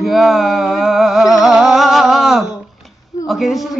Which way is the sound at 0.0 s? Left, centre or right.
Centre.